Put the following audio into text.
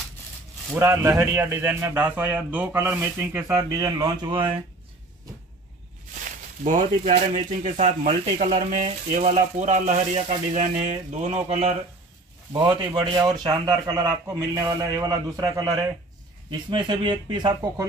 पूरा लहरिया डिजाइन में ब्रासो या दो कलर मैचिंग के साथ डिजाइन लॉन्च हुआ है। बहुत ही प्यारे मैचिंग के साथ मल्टी कलर में ये वाला पूरा लहरिया का डिजाइन है। दोनों कलर बहुत ही बढ़िया और शानदार कलर आपको मिलने वाला है। ये वाला दूसरा कलर है, इसमें से भी एक पीस आपको खोल।